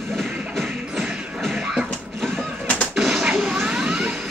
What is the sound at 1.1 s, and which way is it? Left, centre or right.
Music, centre.